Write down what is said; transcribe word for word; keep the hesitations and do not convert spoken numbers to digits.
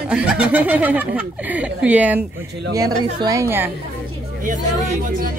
Bien, bien risueña.